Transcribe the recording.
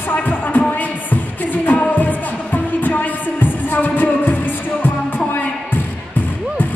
Cypher annoyance, because you know I always got the funky joints, and this is how we do it, because we still on point.